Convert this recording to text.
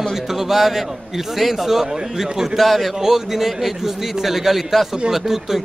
Ritrovare il senso, riportare ordine e giustizia e legalità soprattutto in